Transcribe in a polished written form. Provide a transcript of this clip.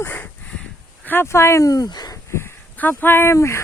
Ka-farm. Ka-farm.